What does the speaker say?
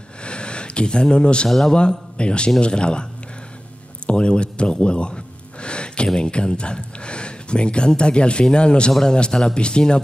Quizá no nos alaba, pero sí nos graba. Ole vuestro huevo, que me encanta. Me encanta que al final nos abran hasta la piscina.